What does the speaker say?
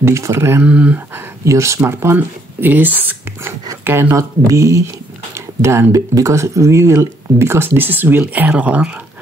Different your smartphone is cannot be done because this is will error.